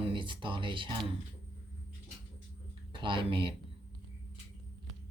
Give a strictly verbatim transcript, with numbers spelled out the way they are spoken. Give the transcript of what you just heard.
Installation Climate.